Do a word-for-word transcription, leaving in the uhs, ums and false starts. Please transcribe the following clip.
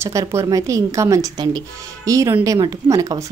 కర్పూరం అయితే ఇంకా మంచిదండి. ఈ రెండే మటుకు మనకు అవసరం.